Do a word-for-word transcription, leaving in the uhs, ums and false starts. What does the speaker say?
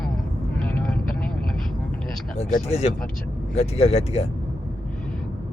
నేను వెంటనే వీళ్ళకి ఫోన్ చేసిన. గట్టిగా చెప్పు. గట్టిగా గట్టిగా.